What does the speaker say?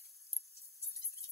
(no speech)